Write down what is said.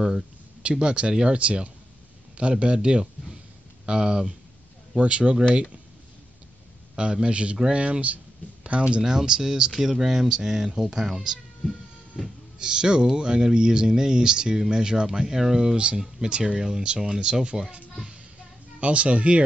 For $2 at a yard sale. Not a bad deal. Works real great. It measures grams, pounds and ounces, kilograms, and whole pounds. So I'm going to be using these to measure out my arrows and material and so on and so forth. Also here,